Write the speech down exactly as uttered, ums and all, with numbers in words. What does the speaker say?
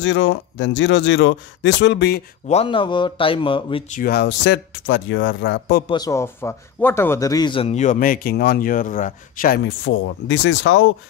Zero, then zero zero. This will be one hour timer which you have set for your uh, purpose of uh, whatever the reason you are making on your uh, Xiaomi phone. This is how